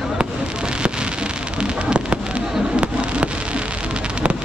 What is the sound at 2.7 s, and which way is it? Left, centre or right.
Fireworks, right.